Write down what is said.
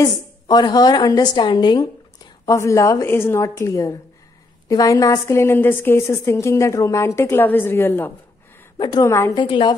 His or her understanding of love is not clear. Divine Masculine in this case is thinking that romantic love is real love. But romantic love